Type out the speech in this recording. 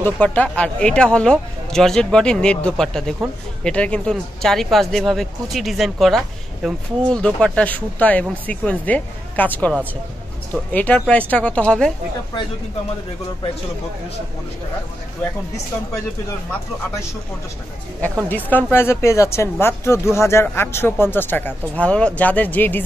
দোপাট্টা। আর এটা হলো georgette body net dupatta. দেখুন, এটার কিন্তু চারিপাশ দিয়ে ভাবে কুচি ডিজাইন করা এবং ফুল দোপাট্টা সুতা এবং সিকোয়েন্স দিয়ে কাজ করা আছে। তো এটার প্রাইসটা কত হবে? এটা প্রাইসও কিন্তু আমাদের রেগুলার প্রাইস ছিল 3250 টাকা। তো এখন ডিসকাউন্ট প্রাইসে পেয়ে যাবেন মাত্র 2850 টাকা। এখন ডিসকাউন্ট প্রাইসে পেয়ে যাচ্ছেন মাত্র 2850 টাকা। তো ভালো, যাদের যে